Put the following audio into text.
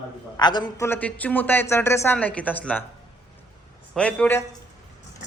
अगं मी तुला ते चिमुतायचा ड्रेस आणलाय की तसला. होय पिवड्या.